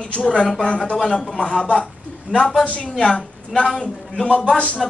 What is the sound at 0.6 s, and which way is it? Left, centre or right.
Speech, left.